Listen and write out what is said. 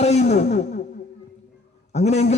പറയുന്നു. അങ്ങനെയെങ്കിൽ.